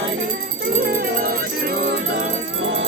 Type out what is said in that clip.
Чудо.